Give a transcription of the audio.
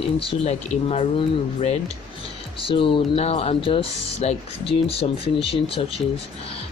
Into like a maroon red. So now I'm just like doing some finishing touches.